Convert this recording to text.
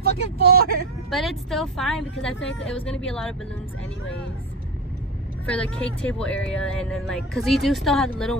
Fucking 4. But it's still fine because I feel like it was gonna be a lot of balloons anyways for the cake table area, and then like, cause you do still have the little